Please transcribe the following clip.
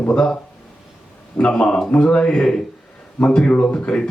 ನಮ್ಮ ಮುಜರಾಯಿ ಮಂತ್ರಿಗಳು ಅಂತ ಕರಿತೀವಿ.